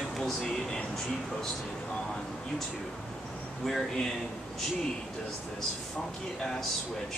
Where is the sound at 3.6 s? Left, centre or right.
Centre.